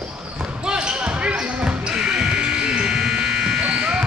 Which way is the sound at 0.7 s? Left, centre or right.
Right.